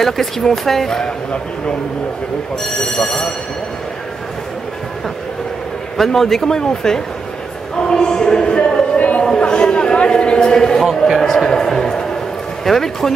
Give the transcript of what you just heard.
Alors qu'est-ce qu'ils vont faire? À mon avis, ils l'ont mis à zéro quand ils font les barrages, non? On va demander comment ils vont faire. 35 qu'elle a fait. Et ouais, mais le chrono.